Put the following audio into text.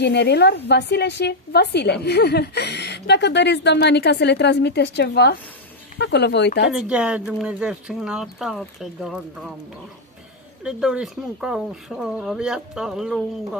Ginerilor Vasile și Vasile. Dacă doriți, doamna Nica, să le transmiteți ceva, acolo vă uitați. Să le dea Dumnezeu sănătate, draga mea. Le doresc munca ușoară, viața lungă.